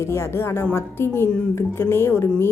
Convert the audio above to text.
தெரியாது. ஆனால் மத்தி மீனுக்குன்னே ஒரு மீன்.